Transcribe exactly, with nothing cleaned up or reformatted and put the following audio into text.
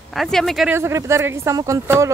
Así es, mi querido suscriptor, que aquí estamos con todos los